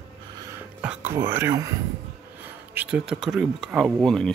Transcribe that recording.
Аквариум. Что это так рыбок? А вон они.